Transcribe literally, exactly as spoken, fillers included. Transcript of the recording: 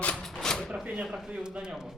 Trafienia traktuję uznaniowo.